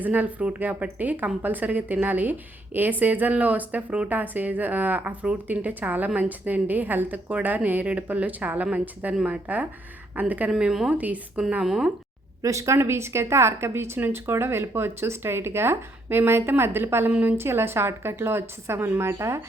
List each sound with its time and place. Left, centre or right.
0.0 s speech: right
10.6 s speech: centre
10.9 s speech: right
11.6 s speech: centre
12.4 s speech: right
17.1 s speech: right
17.3 s a woman's voice: right